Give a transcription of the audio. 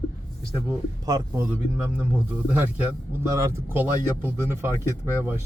İşte bu park modu, bilmem ne modu derken bunlar artık kolay yapıldığını fark etmeye başladım.